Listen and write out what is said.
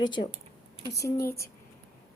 Речі, оцініть.